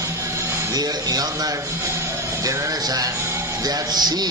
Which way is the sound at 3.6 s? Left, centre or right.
Right.